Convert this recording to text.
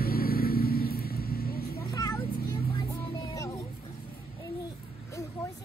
The cows give us milk. And horses.